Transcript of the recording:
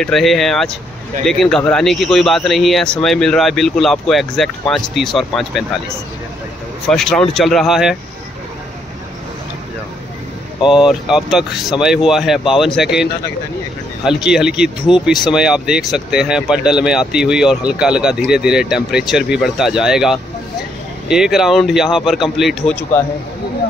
रहे हैं आज, लेकिन घबराने की कोई बात नहीं है, समय मिल रहा है बिल्कुल आपको एग्जैक्ट 5:30 और 5:45। फर्स्ट राउंड चल रहा है और अब तक समय हुआ है 52 सेकेंड। हल्की हल्की धूप इस समय आप देख सकते हैं पड्डल में आती हुई और हल्का हल्का धीरे धीरे टेम्परेचर भी बढ़ता जाएगा। एक राउंड यहाँ पर कंप्लीट हो चुका है।